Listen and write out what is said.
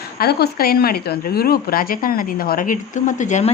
ಅದಕ್ಕೋಸ್ಕರ ಏನು ಮಾಡಿತು ಅಂದರೆ, ಯುರೋಪ್ ರಾಜಕಾರಣದಿಂದ ಹೊರಗಿಟ್ಟಿತು ಮತ್ತು ಜರ್ಮನಿ.